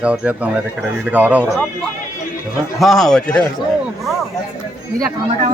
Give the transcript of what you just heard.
Cover చేద్దాం, లేదా ఇక్కడ వీళ్ళు కవర్ అవ్వరు. వచ్చేసారు. మీరు ఎక్కడ?